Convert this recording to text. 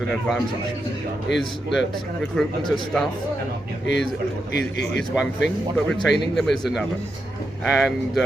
An advantage is that recruitment of staff is one thing, but retaining them is another. And